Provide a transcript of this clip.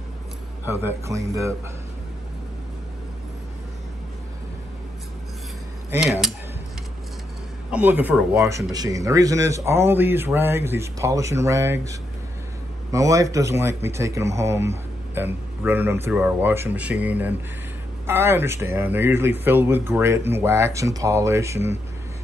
How that cleaned up. And I'm looking for a washing machine. The reason is all these rags, these polishing rags, my wife doesn't like me taking them home and running them through our washing machine. And I understand they're usually filled with grit and wax and polish, and